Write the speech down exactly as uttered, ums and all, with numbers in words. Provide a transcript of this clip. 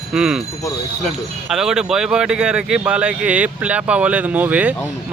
ఉమ్. Super, excellent. అదొకటి, బోయపాటి గారికి బాలయ్యకి flop అవ్వలేదు మూవీ. అవును.